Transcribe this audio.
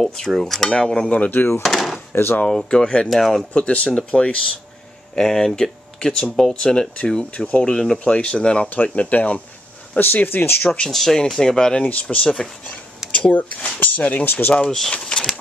Through. And now what I'm going to do is I'll go ahead now and put this into place and get some bolts in it to hold it into place, and then I'll tighten it down. Let's see if the instructions say anything about any specific torque settings, because I was